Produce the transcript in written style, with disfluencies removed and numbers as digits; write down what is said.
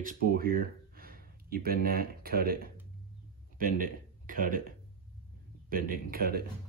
Spool here. You bend that, cut it, bend it, cut it, bend it, and cut it.